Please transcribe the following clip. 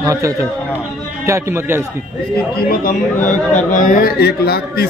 अच्छा। क्या कीमत क्या है इसकी? इसकी कीमत हम कर रहे हैं 1,30,000।